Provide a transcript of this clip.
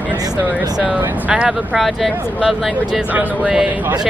In store. So I have a project, Love Languages, on the way.